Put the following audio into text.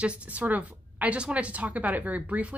I just wanted to talk about it very briefly.